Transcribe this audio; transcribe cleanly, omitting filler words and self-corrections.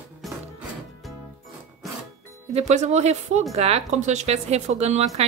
E depois eu vou refogar, como se eu estivesse refogando uma carne.